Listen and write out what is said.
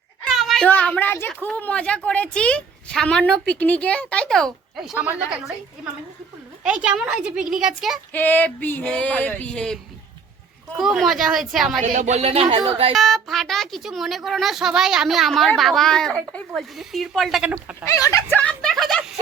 তো আমরা আজকে খুব মজা করেছি সামান্য পিকনিকে, তাই তো? এই সামান্য কেন রে? এই মামা কি বললো? এই কেমন হয়েছে পিকনিক আজকে? Heavy heavy heavy. খুব মজা হয়েছে আমাদের। বললে না হ্যালো গাইস। ফাটা কিছু মনে করো না সবাই, আমি আমার বাবা এটাই বলছি যে তিরপলটা কেন ফাটা? এই ওটা চাঁদ দেখা যাচ্ছে।